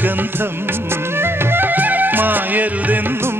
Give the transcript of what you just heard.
ഗന്ധം മായരുതെന്നും.